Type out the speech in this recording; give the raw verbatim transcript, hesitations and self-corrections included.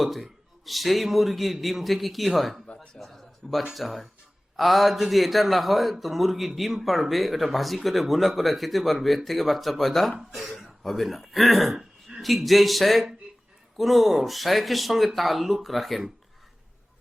সেই মুরগির ডিম থেকে কি হয়? বাচ্চা হয়। আর যদি এটা না হয় তো মুরগি ডিম পারবে, এটা ভাজি করে ভুনা করে খেতে পারবে, এর থেকে বাচ্চা পয়দা হবে না। ঠিক যেই শেখ কোনো শেখের সঙ্গে তাল্লুক রাখেন।